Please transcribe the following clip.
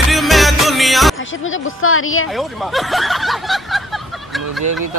हर्षित मुझे गुस्सा आ रही है। मुझे भी तो।